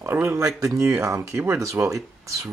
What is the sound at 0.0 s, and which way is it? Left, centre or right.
Speech, right.